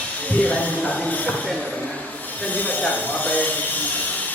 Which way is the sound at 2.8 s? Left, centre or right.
Left.